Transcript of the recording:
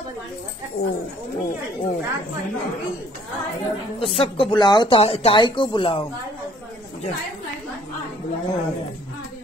ओ ओ ओ, तो सबको बुलाओ, ताई को बुलाओ।